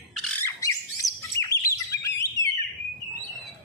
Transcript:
(no speech)